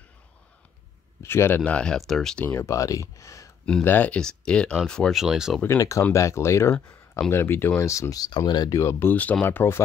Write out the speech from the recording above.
But you got to not have thirst in your body. And that is it, unfortunately. So we're going to come back later. I'm going to be doing some, I'm going to do a boost on my profile.